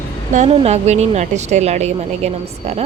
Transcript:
ನಾನು ನಾಗವೇಣಿ ನಾಟಿ ಸ್ಟೈಲ್ ಅಡುಗೆ ಮನೆಗೆ ನಮಸ್ಕಾರ.